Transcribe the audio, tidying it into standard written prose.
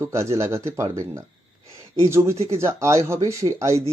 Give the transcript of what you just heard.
কাজে লাগাতে পারবেন না। এই জমি থেকে যা আয় হবে সেই আয় দিয়ে।